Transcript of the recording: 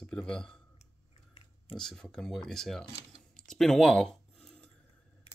A bit of a, let's see if I can work this out. It's been a while.